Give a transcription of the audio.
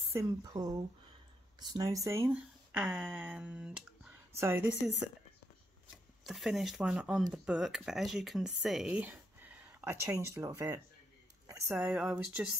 Simple snow scene, and so this is the finished one on the book, but as you can see I changed a lot of it. So I was just